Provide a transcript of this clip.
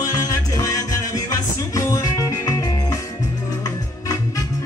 Walala tebayagala bibasumbuwa.